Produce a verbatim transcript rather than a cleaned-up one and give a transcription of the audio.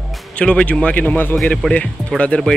चलो भाई जुम्मा की नमाज़ वगैरह पढ़े, थोड़ा देर बैठ।